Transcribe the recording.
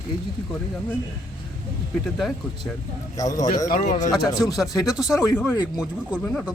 এই যদি করে জানবেন পেটের দায় করছে আর কি। আচ্ছা শুনুন স্যার, সেটা তো স্যার ওইভাবে মজবুর করবেন না। ওটা।